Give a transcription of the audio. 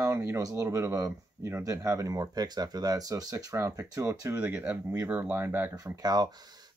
You know, it was a little bit of a, you know, didn't have any more picks after that. So sixth round, pick 202, they get Evan Weaver, linebacker from Cal.